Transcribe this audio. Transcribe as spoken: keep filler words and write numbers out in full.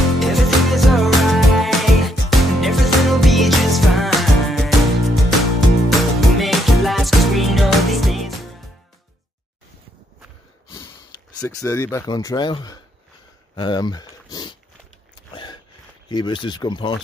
Everything is alright, and everything will be just fine. We'll make it last 'cause we know these days are six thirty, back on trail. Um, Kiba's just gone past.